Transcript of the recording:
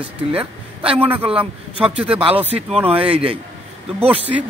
স্টিলের। তাই মনে করলাম সবচেয়ে ভালো সিট মনে হয় এইটাই। তো বসছি।